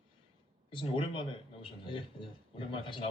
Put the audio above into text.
교수님 오랜만에 나오셨는데 예, 안녕하세요. 오랜만에 다시.